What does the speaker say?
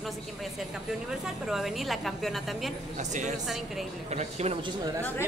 No sé quién vaya a ser el campeón universal, pero va a venir la campeona también. Entonces Así es. Está increíble. Perfecto, Jimena, muchísimas gracias. No, gracias.